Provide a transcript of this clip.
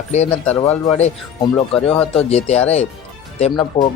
લાકડી અને તલવાર વડે હુમલો કર્યો હતો, જે ત્યારે તેમના.